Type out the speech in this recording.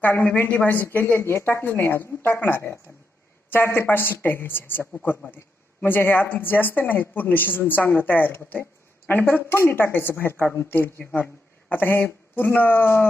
काल मी भेंडी भाजी केलेली आहे, टाकली नाही अजून, टाकणार आहे आता मी. 4 ते 5 शिट्ट्या घ्यायच्या ह्याच्या कुकरमध्ये, म्हणजे हे आतलं जे असते ना हे पूर्ण शिजून चांगलं तयार होते. आणि परत फोडणी टाकायचं बाहेर काढून तेल घालून. आता हे पूर्ण.